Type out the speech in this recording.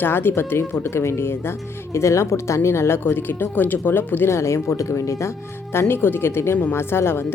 ஜாதி பத்திரியும் போட்டுக்க வேண்டியது தான். இதெல்லாம் போட்டு தண்ணி நல்லா கொதிக்கட்டும். கொஞ்சம் போல் புதினா இலையும் போட்டுக்க வேண்டியது தான். தண்ணி கொதிக்கிறதுக்கு நம்ம மசாலா வந்து.